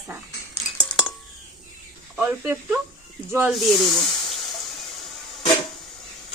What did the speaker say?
অল্প একটু জল দিয়ে দেব।